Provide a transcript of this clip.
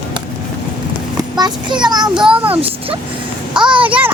Başka zaman doğmamıştım. O yüzden.